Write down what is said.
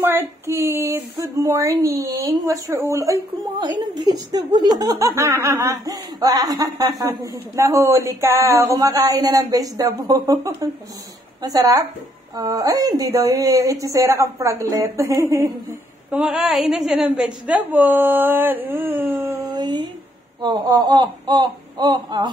Smart kid, good morning. What's your ulo? Ay, kumain ng vegetable. Nahuli ka. Kumakain na ng vegetable. Masarap? Ay, hindi daw. Itsisera kang fraglet. Kumakain na siya ng vegetable. Uy. Oh.